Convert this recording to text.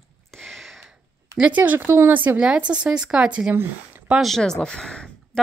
Для тех же, кто у нас является соискателем, паж жезлов. Да,